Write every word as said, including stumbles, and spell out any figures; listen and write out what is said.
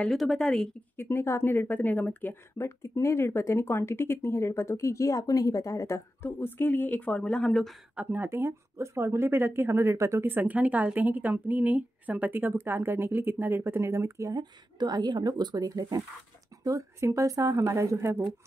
Value तो बता रही है कि कितने का आपने ऋण पत्र निर्गमित किया, बट कितने ऋण पत्र यानी क्वांटिटी कितनी है ऋण पत्रों की, ये आपको नहीं बताया जाता। तो उसके लिए एक फार्मूला हम लोग अपनाते हैं, उस फार्मूले पे रख के हम लोग ऋण पत्रों की संख्या निकालते हैं कि कंपनी ने संपत्ति का भुगतान करने के लिए कितना ऋण पत्र निर्गमित किया है। तो आइए हम लोग उसको देख लेते हैं। तो सिंपल सा हमारा जो है वो।